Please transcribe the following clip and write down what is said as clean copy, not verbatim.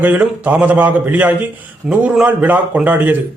வகையிலும் தாமதமாக வெளியாகி 100 நாள் விழா கொண்டாடியது.